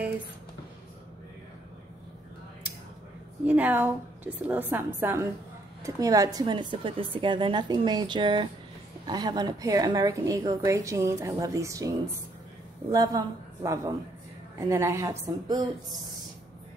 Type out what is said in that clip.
You know, just a little something, something. Took me about 2 minutes to put this together. Nothing major. I have on a pair of American Eagle gray jeans. I love these jeans. Love them, love them. And then I have some boots.